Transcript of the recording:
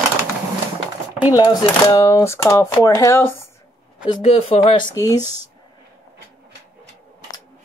He loves it though. It's called For Health. It's good for Huskies.